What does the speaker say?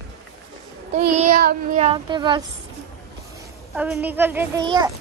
तो ये हम यहाँ पे बस अभी निकल रहे थे। ये।